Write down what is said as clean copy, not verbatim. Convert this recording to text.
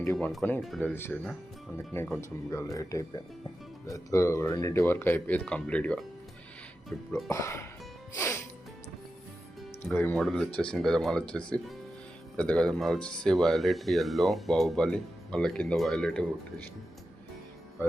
ఇంటికి పండుకొని ఇప్పుడు తెలిసిన, అందుకనే కొంచెం లేట్ అయిపోయింది. లేకపోతే 2 వరకు అయిపోయేది కంప్లీట్గా. ఇప్పుడు ఇంకా ఈ మోడల్ వచ్చేసింది. గజమాల వచ్చేసి పెద్ద గజమాల వచ్చేసి వైలెట్, ఎల్లో, బాహుబలి, మళ్ళీ కింద వైలెట్ కొట్టేసి.